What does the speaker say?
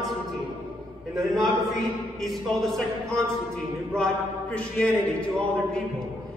Constantine. In the hymnography, he's called the second Constantine, who brought Christianity to all their people.